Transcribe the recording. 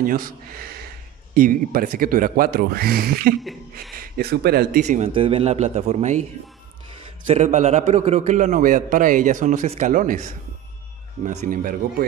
Años y parece que tuviera 4. Es súper altísima, entonces ven la plataforma ahí. Se resbalará, pero creo que la novedad para ella son los escalones. Más sin embargo,